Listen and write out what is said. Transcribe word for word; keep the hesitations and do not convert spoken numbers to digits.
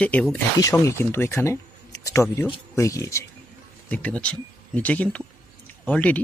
এবং একই সঙ্গে কিন্তু এখানে স্ট্রবেরিও হয়ে গিয়েছে। দেখতে পাচ্ছেন নিচে কিন্তু অলরেডি।